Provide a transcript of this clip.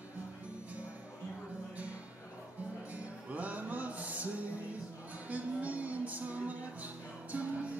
Well, I must say it means so much to me.